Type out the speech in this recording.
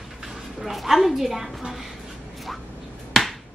Right, I'm gonna do that one.